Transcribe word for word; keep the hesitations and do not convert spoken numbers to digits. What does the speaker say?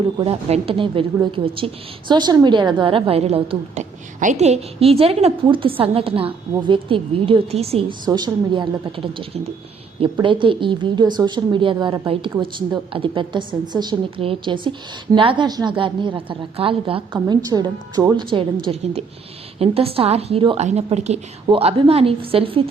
కూడా వెంటనే వెలుగులోకి వచ్చి సోషల్ మీడియాల ద్వారా వైరల్ అవుతూ ఉంటాయి. అయితే ఈ జరిగిన పూర్తి సంఘటన ఓ వ్యక్తి వీడియో తీసి సోషల్ మీడియాలో పెట్టడం జరిగింది. ఎప్పుడైతే ఈ video social media ద్వారా బయటకు వచ్చిందో అది పెద్ద సెన్సేషన్ని క్రియేట్ చేసి నాగార్జున గారిని రకరకాలుగా కమెంట్ చేయడం, ట్రోల్ చేయడం జరిగింది. ఎంత స్టార్ హీరో అయినప్పటికీ ఓ అభిమాని సెల్ఫీ.